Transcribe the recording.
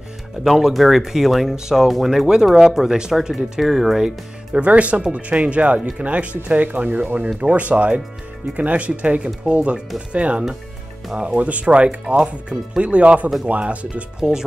Don't look very appealing. So when they wither up or they start to deteriorate, they're very simple to change out. You can actually take on your door side, you can actually take and pull the fin or the strike off completely off of the glass. It just pulls